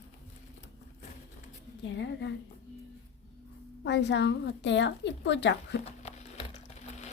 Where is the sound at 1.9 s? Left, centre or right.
Left.